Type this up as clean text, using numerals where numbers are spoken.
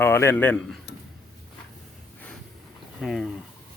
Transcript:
อ๋อเล่นเล่น